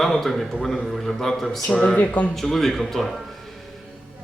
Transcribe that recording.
Доглянутим і повинен виглядати все Чоловіком. Чоловіком, так.